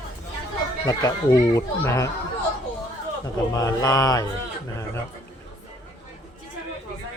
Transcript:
แล้วก็อูฐนะฮะ แล้วก็มาล่ายนะฮะเนาะ